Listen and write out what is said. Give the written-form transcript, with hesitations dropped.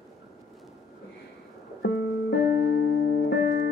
(no speech)